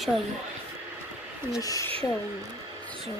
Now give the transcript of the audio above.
Show you. Let me show you.